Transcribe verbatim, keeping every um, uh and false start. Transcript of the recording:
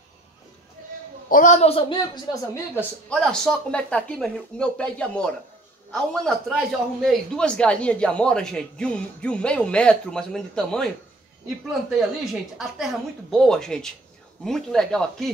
Olá, meus amigos e minhas amigas, olha só como é que tá aqui, meu, o meu pé de amora. Há um ano atrás eu arrumei duas galinhas de amora, gente, de um, de um meio metro mais ou menos de tamanho, e plantei ali, gente. A terra muito boa, gente, muito legal aqui.